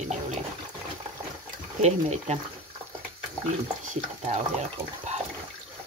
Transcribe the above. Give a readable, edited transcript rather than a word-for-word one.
Ne oli pehmeitä, niin sitten tää on helpompaa.